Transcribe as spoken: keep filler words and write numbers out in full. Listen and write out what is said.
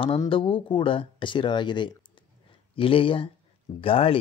ಆನಂದವೂ ಕೂಡ ಹಸಿರಾಗಿದೆ. ಇಳೆಯ ಗಾಳಿ.